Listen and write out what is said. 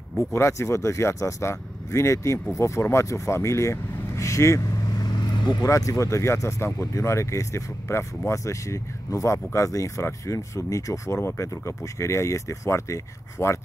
Bucurați-vă de viața asta, vine timpul, vă formați o familie și bucurați-vă de viața asta în continuare, că este prea frumoasă și nu vă apucați de infracțiuni sub nicio formă, pentru că pușcăria este foarte, foarte